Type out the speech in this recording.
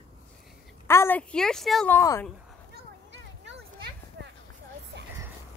Alex, you're still on. No, it's next round. So I said.